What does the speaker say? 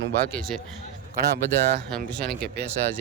બાકી છે. ઘણા બધા એમ કે છે ને કે પૈસા.